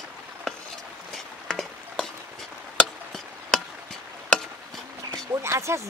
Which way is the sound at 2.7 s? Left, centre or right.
Centre.